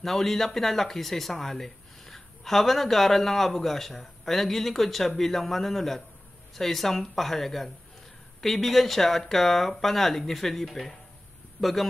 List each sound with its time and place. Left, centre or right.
0.0 s speech: centre